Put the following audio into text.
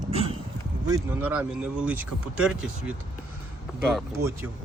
Видно на рамі невеличка потертість від ботів.